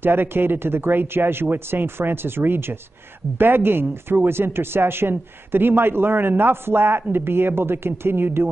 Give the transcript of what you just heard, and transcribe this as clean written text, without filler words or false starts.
dedicated to the great Jesuit St. Francis Regis, begging through his intercession that he might learn enough Latin to be able to continue doing